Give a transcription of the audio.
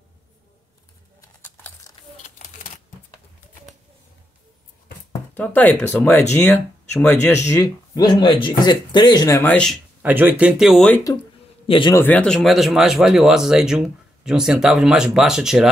Então tá aí, pessoal, moedinha, as moedinhas de duas moedinhas, quer dizer, três, né? Mas a de 88 e a de 90, as moedas mais valiosas aí de um centavo de mais baixa tiragem.